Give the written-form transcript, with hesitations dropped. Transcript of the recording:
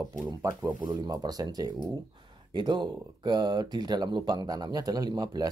24-25% Cu itu di dalam lubang tanamnya adalah 15